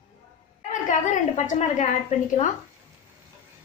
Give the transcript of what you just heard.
ஃப்ளேவருக்காக 2 பச்சை மிளகாய் ஆட் பண்ணிக்கலாம்.